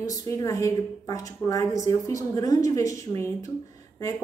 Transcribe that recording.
Os filhos na rede particular, dizer, eu fiz um grande investimento, né?